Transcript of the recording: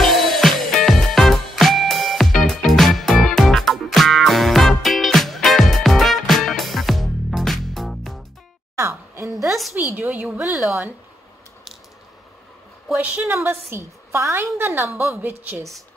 Now, in this video, you will learn question number C. Find the number which is.